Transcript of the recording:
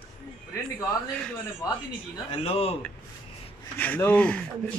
Print निकालने की तो मैंने बात ही नहीं की ना। Hello hello.